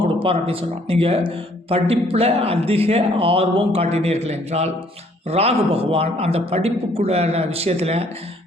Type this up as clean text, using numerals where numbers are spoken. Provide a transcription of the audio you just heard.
கொடுப்பார் அப்படின்னு சொல்லலாம். நீங்கள் படிப்பில் அதிக ஆர்வம் காட்டினீர்கள் என்றால் ராகு பகவான் அந்த படிப்புக்குள்ளான விஷயத்தில்